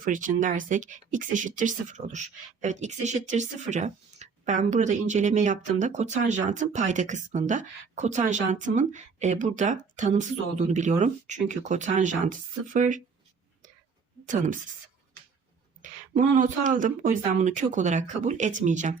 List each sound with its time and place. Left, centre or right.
0.0 s speech: right
14.3 s speech: right
15.8 s speech: right